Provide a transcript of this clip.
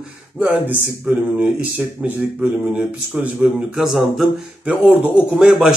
Mühendislik bölümünü, işletmecilik bölümünü, psikoloji bölümünü kazandım ve orada okumaya başladım.